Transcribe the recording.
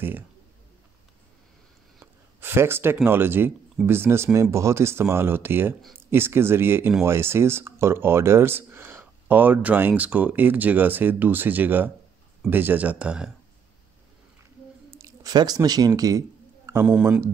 है। Fax technology business में बहुत इस्तेमाल होती है। इसके ज़रिए इनवॉइसेस और ऑर्डर्स और ड्राइंग्स को एक जगह से दूसरी जगह भेजा जाता है। फैक्स मशीन की अमूमन।